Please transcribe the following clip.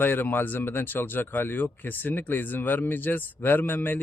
Malzemeden çalacak hali yok. Kesinlikle izin vermeyeceğiz. Vermemeli.